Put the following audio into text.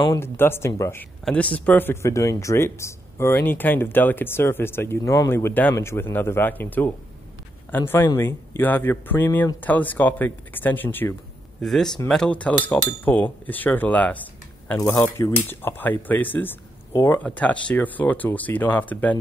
Round dusting brush, and this is perfect for doing drapes or any kind of delicate surface that you normally would damage with another vacuum tool. And finally, you have your premium telescopic extension tube. This metal telescopic pole is sure to last and will help you reach up high places or attach to your floor tool so you don't have to bend.